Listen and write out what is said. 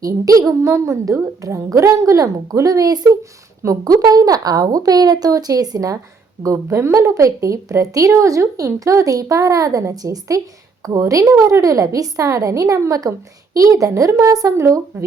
ఇంటి గుమ్మం ముందు రంగురంగుల ముగ్గులు వేసి ముగ్గుపైన ఆవు పేడతో చేసిన గొబ్బెమ్మలు పెట్టి ప్రతిరోజు ఇంట్లో దీపారాధన చేస్తే కోరిన వరుడు లభిస్తాడని నమ్మకం. ఈ ధనుర్మాసంలో.